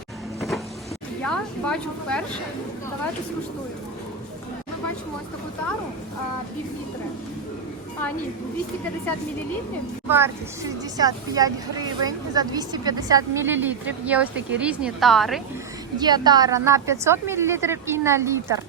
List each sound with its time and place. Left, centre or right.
0.3 s cupboard open or close: centre
1.2 s speech: centre
10.1 s speech: centre
16.0 s speech: centre